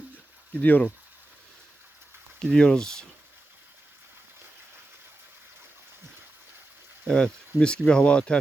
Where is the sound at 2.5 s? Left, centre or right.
Centre.